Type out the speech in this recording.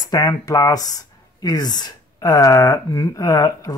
S10 Plus is